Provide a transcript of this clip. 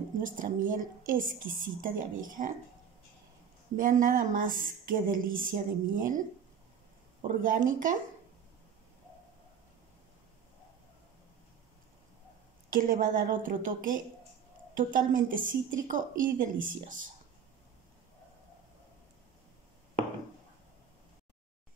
Nuestra miel exquisita de abeja. Vean nada más qué delicia de miel orgánica, que le va a dar otro toque totalmente cítrico y delicioso.